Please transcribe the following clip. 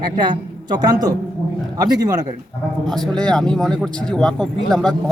একটা চক্রান্ত, আপনি কি মনে করেন? আসলে আমি মনে করছি যে ওয়াকফ বিল আমরা